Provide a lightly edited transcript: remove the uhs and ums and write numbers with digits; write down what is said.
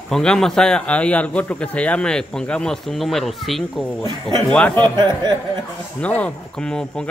Pongamos ahí algo otro que se llame, pongamos un número 5 o 4. No, como pongamos.